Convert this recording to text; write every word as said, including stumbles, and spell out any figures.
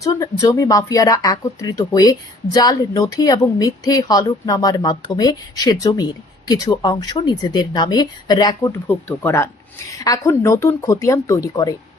জমি মাফিয়ারা একত্রিত হয়ে জাল নথি এবং মিথ্যে হলফনামার মাধ্যমে সে জমির কিছু অংশ নিজেদের নামে রেকর্ডভুক্ত করান। এখন নতুন খতিয়ান তৈরি করে।